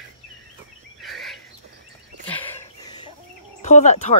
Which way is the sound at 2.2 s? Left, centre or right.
Centre.